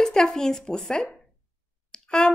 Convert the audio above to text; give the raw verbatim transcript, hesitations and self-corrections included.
Acestea fiind spuse, am